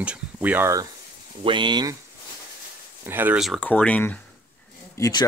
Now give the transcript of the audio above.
We are weighing, and Heather is recording each